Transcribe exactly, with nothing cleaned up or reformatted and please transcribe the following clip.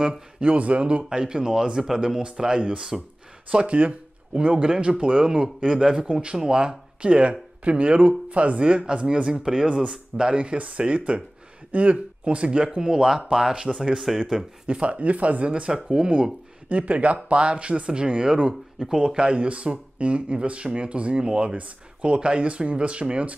E usando a hipnose para demonstrar isso. Só que o meu grande plano, ele deve continuar, que é, primeiro, fazer as minhas empresas darem receita e conseguir acumular parte dessa receita. E fa- ir fazendo esse acúmulo e pegar parte desse dinheiro e colocar isso em investimentos em imóveis. Colocar isso em investimentos.